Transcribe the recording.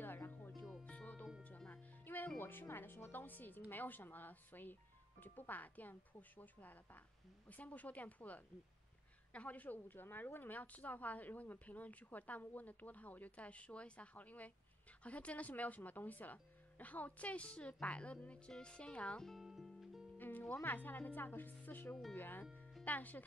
了，然后就所有都5折嘛。因为我去买的时候东西已经没有什么了，所以我就不把店铺说出来了吧。我先不说店铺了，然后就是5折嘛。如果你们要知道的话，如果你们评论区或者弹幕问的多的话，我就再说一下好了，因为好像真的是没有什么东西了。然后这是百乐的那只仙羊，我买下来的价格是45元，但是。